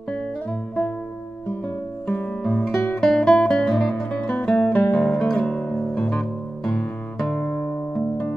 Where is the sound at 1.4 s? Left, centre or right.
Left; by 4.2 s centre.